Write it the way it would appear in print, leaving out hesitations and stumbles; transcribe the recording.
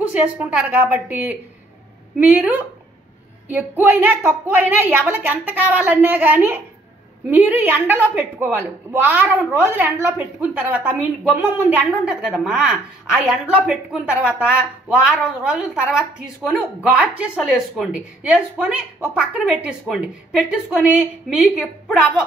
చేసుకుంటారు కాబట్టి మీరు ఎక్కువైనా తక్కువైనా ఎవరికి ఎంత కావాలన్నా కానీ మీరు ఎండలో పెట్టుకోవాలి. వారం రోజులు ఎండలో పెట్టుకున్న తర్వాత మీ గుమ్మం ముందు ఎండ ఉంటుంది కదమ్మా, ఆ ఎండలో పెట్టుకున్న తర్వాత వారం రోజుల తర్వాత తీసుకొని గాజు సీసాలు వేసుకోండి. వేసుకొని ఒక పక్కన పెట్టేసుకోండి. పెట్టేసుకొని మీకు ఎప్పుడు.